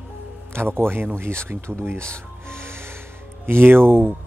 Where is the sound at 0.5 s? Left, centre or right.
Right.